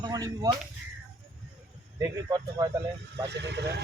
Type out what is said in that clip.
নিবি বল? দেখি কত হয় তাহলে বাসের ভিতরে।